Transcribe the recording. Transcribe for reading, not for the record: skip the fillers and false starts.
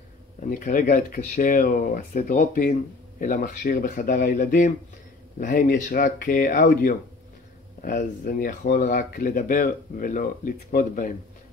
אני כרגע אתקשר או אעשה drop-in אל המכשיר בחדר הילדים, להם יש רק אודיו, אז אני יכול רק לדבר ולא לצפות בהם.